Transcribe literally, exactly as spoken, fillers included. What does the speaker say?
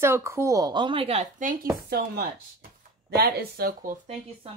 So cool. Oh my God. Thank you so much. That is so cool. Thank you so much.